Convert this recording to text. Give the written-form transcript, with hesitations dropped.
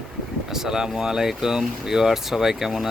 আসসালামু আলাইকুম ভিউয়ার্স, সবাই কেমন?